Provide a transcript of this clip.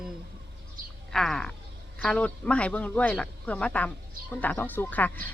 ค่ารถมาให้เบิ่งด้วยล่ะเพื่อมาตามคุณตาทองสุขค่ะ